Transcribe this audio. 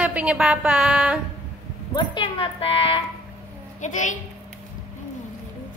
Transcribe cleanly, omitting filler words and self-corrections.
வைப்பீங்க பாப்பா? பொட்டு எங்க வைப்ப? எது?